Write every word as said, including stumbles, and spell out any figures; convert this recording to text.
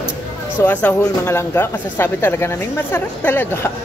So as a whole, mga langga, masasabi talaga namin masarap talaga.